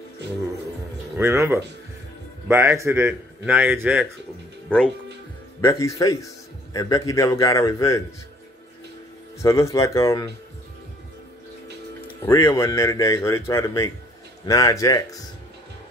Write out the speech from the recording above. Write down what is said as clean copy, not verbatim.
Remember, by accident, Nia Jax broke Becky's face, and Becky never got her revenge. So it looks like Rhea wasn't there today, so they tried to make Nia Jax.